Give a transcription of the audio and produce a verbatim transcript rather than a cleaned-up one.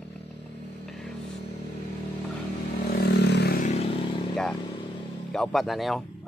Ka kaupat na niyo.